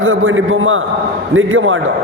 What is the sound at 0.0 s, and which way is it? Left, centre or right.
A man's voice, right.